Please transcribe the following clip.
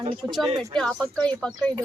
కూర్చోబెట్టి ఆ పక్క ఈ పక్క ఇది.